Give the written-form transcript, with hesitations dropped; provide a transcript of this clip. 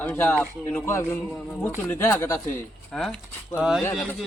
আমি সাহেব এনে কয়েকজন মুসল্লি দেখা গেছে। হ্যাঁ। এই যে।